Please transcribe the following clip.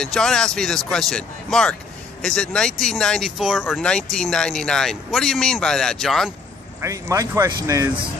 John asked me this question. Mark, is it 1994 or 1999? What do you mean by that, John? I mean, my question is,